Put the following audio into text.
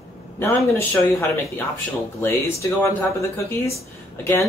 Now I'm going to show you how to make the optional glaze to go on top of the cookies. Again,